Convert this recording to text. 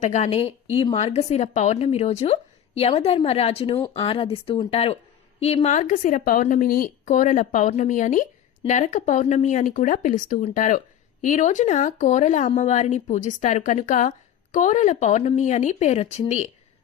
గానే ఈ మార్గశిర పౌర్ణమి రోజు యమధర్మరాజును ఆరాధిస్తూ ఉంటారు. ఈ మార్గశిర పౌర్ణమిని కోరల పౌర్ణమి అని, నరక పౌర్ణమి అని కూడా పిలుస్తూ ఉంటారు. ఈ రోజున కోరల అమ్మవారిని పూజిస్తారు కనుక కోరల పౌర్ణమి అని పేరొచ్చింది.